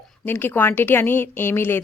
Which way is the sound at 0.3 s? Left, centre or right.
Left.